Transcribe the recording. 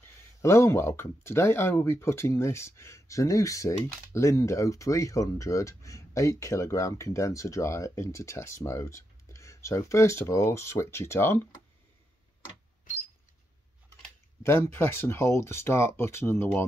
Hello and welcome. Today I will be putting this Zanussi Lindo 300 8 kg condenser dryer into test mode. So first of all, switch it on. Then press and hold the start button and the 1